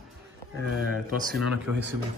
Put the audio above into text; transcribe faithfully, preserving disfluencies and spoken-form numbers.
É, tô assinando aqui o recibo.